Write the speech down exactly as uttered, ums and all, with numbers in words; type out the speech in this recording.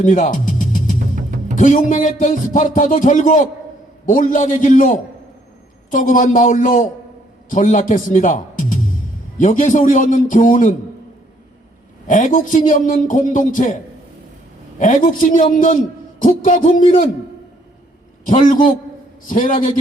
입니다. 그 용맹했던 스파르타도 결국 몰락의 길로 조그만 마을로 전락했습니다. 여기에서 우리 얻는 교훈은 애국심이 없는 공동체, 애국심이 없는 국가 국민은 결국 쇠락의